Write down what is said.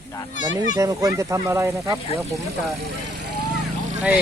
วันนี้ชัยมงคลจะทำอะไรนะครับ เดี๋ยวผมจะ ให้